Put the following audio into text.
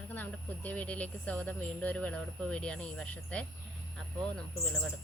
നമ്മുടെ പുതിയ വീഡിയോയിലേക്ക് സ്വാഗതം. വീണ്ടും ഒരു വിളവെടുപ്പ് വീഡിയോ ആണ് ഈ വർഷത്തെ. അപ്പോൾ നമുക്ക് വിളവെടുക്കാം.